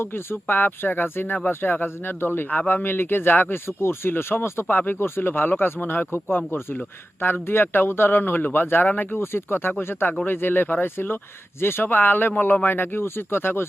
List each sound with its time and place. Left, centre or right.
0.0 s speech: left
2.8 s speech: left
3.7 s speech: left